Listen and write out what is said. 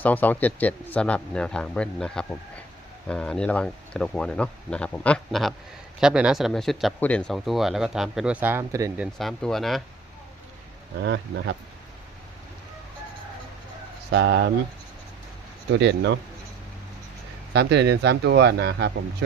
2277สำหรับแนวทางเบิ้ลนะครับผม นี่ระวังกระดกหัวหน่อยเนาะนะครับผมอ่ะนะครับแคปเลยนะสำหรับในชุดจับคู่เด่น 2 ตัว แล้วก็ตามกันด้วย3ตัวเด่นเด่น 3 ตัวนะ นะครับ 3 ตัวเด่นเนาะ3ตัวเด่นเด่น3ตัวนะครับผม